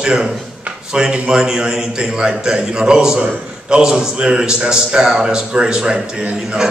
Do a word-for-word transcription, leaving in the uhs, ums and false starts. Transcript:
Them for any money or anything like that. You know, those are those are lyrics, that's style, that's grace right there, you know.